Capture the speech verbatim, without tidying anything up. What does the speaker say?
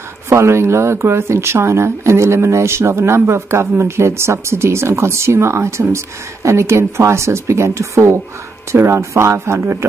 following lower growth in China and the elimination of a number of government-led subsidies on consumer items, and again prices began to fall to around five hundred.